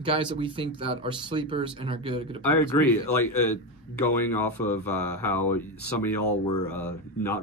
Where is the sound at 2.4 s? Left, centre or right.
Centre.